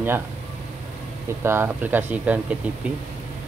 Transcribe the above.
Kita aplikasikan ke TV.